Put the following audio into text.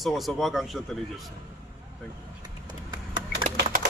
శుభాకాంక్షలు తెలియజేస్తున్నాను. Thank you.